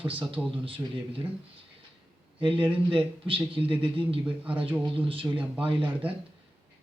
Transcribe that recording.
Fırsatı olduğunu söyleyebilirim. Ellerinde bu şekilde dediğim gibi aracı olduğunu söyleyen bayilerden.